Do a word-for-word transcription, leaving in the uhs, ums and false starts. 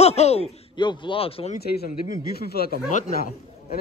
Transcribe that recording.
Yo, vlog. So let me tell you something. They've been beefing for like a month now.